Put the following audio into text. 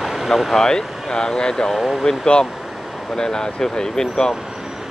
Đồng Khởi, ngay chỗ Vincom, bên đây là siêu thị Vincom.